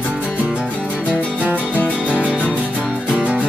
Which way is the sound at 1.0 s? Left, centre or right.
Left.